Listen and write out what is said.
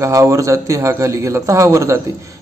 हा वर जाते, हा खाली गेला तर हा वर जाते.